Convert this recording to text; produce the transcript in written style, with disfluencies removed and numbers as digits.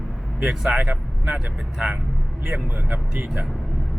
เบี่ยงซ้ายครับ น่าจะเป็นทางเลี่ยงเมืองครับที่จะ